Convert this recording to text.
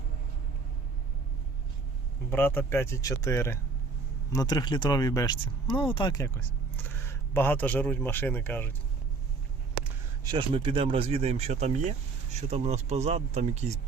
Брата 5,4. На 3-літровій бешці. Ну, так якось. Багато жеруть машини, кажуть. Що ж, ми підемо розвідаємо, що там є, що там у нас позаду, там якісь.